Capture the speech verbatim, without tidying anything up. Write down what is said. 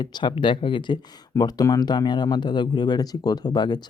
ছাপ দেখা গেছে। বর্তমান তো আমি আর আমার দাদা ঘুরে বেড়াচ্ছি, কোথাও বাঘের ছাপ।